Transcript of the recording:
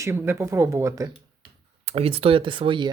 Чим не попробувати відстояти своє.